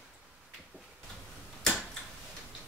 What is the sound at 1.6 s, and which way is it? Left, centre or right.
Tick-tock, centre.